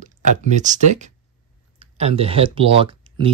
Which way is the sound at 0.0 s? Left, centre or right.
Centre.